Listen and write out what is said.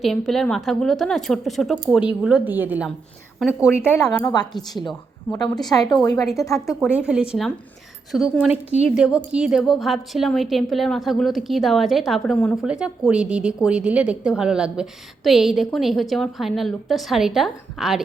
টেম্পলের মাথাগুলোতে না ছোট্ট ছোটো কড়িগুলো দিয়ে দিলাম, মানে কড়িটাই লাগানো বাকি ছিল। মোটামুটি শাড়িটা ওই বাড়িতে থাকতে করেই ফেলেছিলাম, শুধু মানে কী দেবো কী দেবো ভাবছিলাম ওই টেম্পলের মাথাগুলোতে কী দেওয়া যায়। তারপরে মনে পড়লো যে কড়ি দিয়ে দিই, কড়ি দিলে দেখতে ভালো লাগবে। তো এই দেখুন, এই হচ্ছে আমার ফাইনাল লুকটা শাড়িটা। আর।